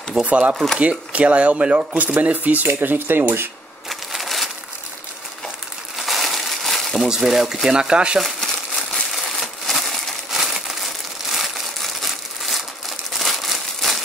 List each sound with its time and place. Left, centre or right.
0.2 s speech: right
3.9 s a sound: centre
5.9 s crushing: centre
7.1 s speech: centre
9.1 s crumpling: centre